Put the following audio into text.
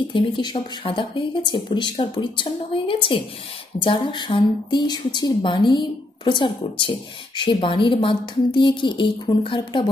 থেমে কি সব সাদা হয়ে গেছে, পরিষ্কার পরিচ্ছন্ন হয়ে গেছে? যারা শান্তি সূচির বাণী প্রচার করছে, সে বাণীর মাধ্যম দিয়ে কি এই খুন খারাপটা